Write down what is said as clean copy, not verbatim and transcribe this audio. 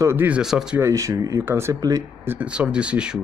So this is a software issue. You can simply solve this issue.